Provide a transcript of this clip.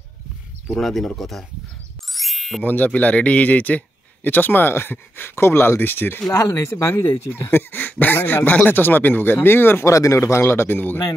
ପୁରୁଣା ଦିନର କଥା। ଭଞ୍ଜା ପିଲା ରେଡି ହେଇଯାଇଛେ। ଏ ଚଷମା ଖୁବ୍ ଲାଲ ଦିଶୁଛେ ରେ। ଲାଲ ନାଇଁ, ସେ ଭାଙ୍ଗି ଯାଇଛି ଏଇଟା। ଭାଙ୍ଗଲା ଚଷମା ପିନ୍ଧବୁ କେ? ନ୍ୟୁ ଇୟର ପରା ଦିନ ଗୋଟେ ଭାଙ୍ଗଲାଟା ପିନ୍ଧବୁ କେ? ନାଇଁ।